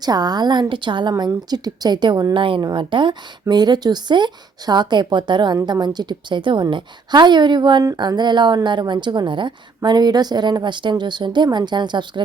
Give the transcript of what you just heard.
చాలా అంటే చాలా మంచి టిప్స్ అయితే ఉన్నాయన్నమాట. మీరే చూస్తే షాక్ అయిపోతారు, అంత మంచి టిప్స్ అయితే ఉన్నాయి. హాయ్ ఎవ్రీవన్, అందరూ ఎలా ఉన్నారు? మంచిగా ఉన్నారా? మన వీడియోస్ ఎవరైనా ఫస్ట్ టైం చూస్తుంటే మన ఛానల్ సబ్స్క్రైబ్.